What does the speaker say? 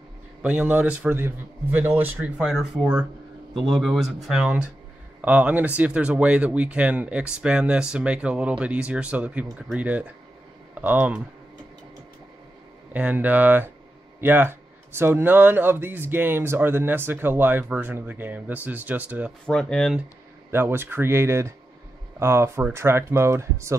But you'll notice for the vanilla Street Fighter 4, the logo isn't found. I'm going to see if there's a way that we can expand this and make it a little bit easier so that people could read it. Yeah, so none of these games are the NESiCAxLive version of the game. This is just a front end that was created for attract mode. So